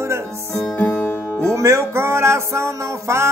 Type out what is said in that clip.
O meu coração não faz.